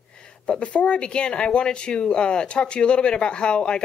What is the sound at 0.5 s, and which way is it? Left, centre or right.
Speech, left.